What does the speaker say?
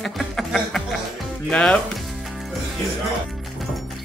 Nope.